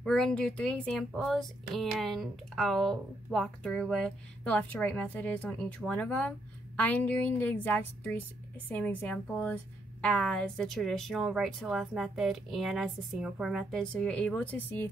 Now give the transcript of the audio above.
We're going to do three examples and I'll walk through what the left to right method is on each one of them. I'm doing the exact three same examples as the traditional right to left method and as the Singapore method, so you're able to see.